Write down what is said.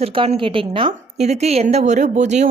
இருக்கான்னு கேட்டிங்கன்னா இதுக்கு எந்த ஒரு பூஜையும்